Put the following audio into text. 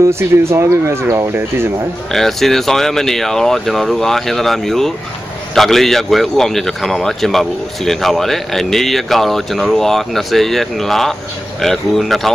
စီစဉ်ဆောင်ရွက်ပေးမယ်ဆိုတာကိုလည်းသိချင်ပါတယ် ။ စီစဉ်ဆောင်ရွက်မယ့်နေရာတော့ ကျွန်တော်တို့က ဟင်္သာတမြို့ တာကလေးရက်ွယ် ဦးအောင်မြတ်ကျော်ခမ်းမမှာ ကျင်းပဖို့စီစဉ်ထားပါတယ်။ နေ့ရက်ကတော့ ကျွန်တော်တို့က 20ရက်2လ အခု